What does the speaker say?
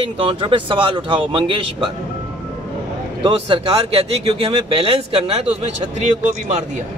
Encounter पे सवाल उठाओ मंगेश पर, तो सरकार कहती है क्योंकि हमें बैलेंस करना है तो उसमें क्षत्रिय को भी मार दिया।